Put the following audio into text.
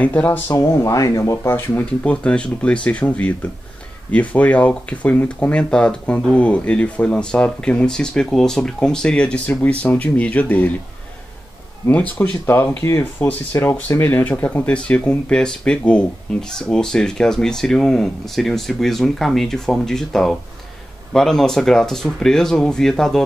A interação online é uma parte muito importante do PlayStation Vita. E foi algo que foi muito comentado quando ele foi lançado, porque muito se especulou sobre como seria a distribuição de mídia dele. Muitos cogitavam que fosse ser algo semelhante ao que acontecia com o PSP Go, ou seja, que as mídias seriam distribuídas unicamente de forma digital. Para nossa grata surpresa, o Vita adota